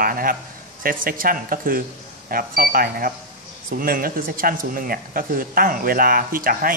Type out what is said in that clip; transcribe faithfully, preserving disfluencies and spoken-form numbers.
นะครับ set session ก็คือนะครับเข้าไปนะครับ ศูนย์หนึ่ง ก็คือ session ศูนย์หนึ่งเนี่ยก็คือตั้งเวลาที่จะให้